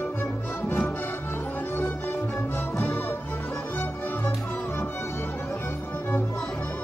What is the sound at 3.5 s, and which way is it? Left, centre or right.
Music, left.